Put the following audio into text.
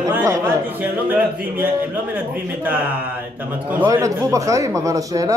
הבנתי שהם לא מנדבים את המתכון. לא ינדבו בחיים, אבל השאלה.